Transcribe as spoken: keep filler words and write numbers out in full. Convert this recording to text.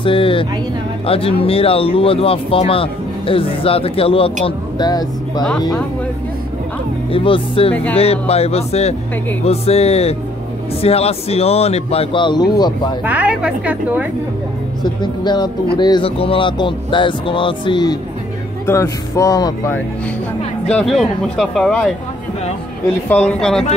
Você admira a lua de uma forma exata que a lua acontece, pai. E você vê, pai, você, você se relacione, pai, com a lua, pai. Para com esse doido. Você tem que ver a natureza, como ela acontece, como ela se transforma, pai. Já viu o Mustafa Rai? Não. Ele falando com a natureza.